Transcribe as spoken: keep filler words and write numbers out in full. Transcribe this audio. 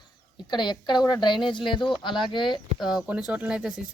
ఇక్కడ ఎక్కడ కూడా డ్రైనేజ్ లేదు. అలాగే ఆ, కొన్ని చోట్లనైతే సిసి.